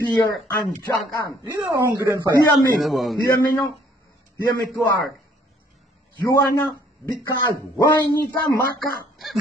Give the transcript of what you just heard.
Pear and dragon. You know hungry then fire. Hear me, hear me now. Hear me to her. Joanna, because wine is a maca.